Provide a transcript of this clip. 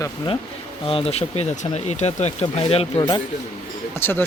আপনারা দর্শক পেয়ে যাচ্ছেন। আর এটা তো একটা ভাইরাল প্রোডাক্ট। আচ্ছা।